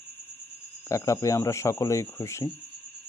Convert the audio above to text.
কাঁকড়া পেয়ে আমরা সকলেই খুশি।